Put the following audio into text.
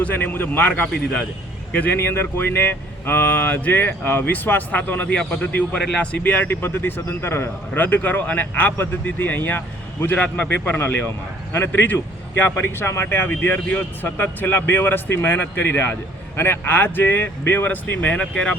છે ને એ મુજબ માર્ક આપી દીધા છે કે જેની અંદર કોઈને જે વિશ્વાસ થતો નથી આ પદ્ધતિ ઉપર. એટલે આ સીબીઆરટી પદ્ધતિ સદંતર રદ કરો અને આ પદ્ધતિથી અહીંયા ગુજરાતમાં પેપર ન લેવામાં આવે. અને ત્રીજું કે આ પરીક્ષા માટે આ વિદ્યાર્થીઓ સતત છેલ્લા 2 વર્ષથી મહેનત કરી રહ્યા છે અને આ જે 2 વર્ષથી મહેનત કર્યા.